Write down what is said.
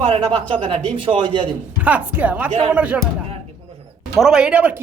পারে না, বাচ্চা দেয় না, ডিম সহ দিয়ে দিব। আজকে মাত্র 1500 টাকা। 1500 টাকা। বড় ভাই, এটা আবার?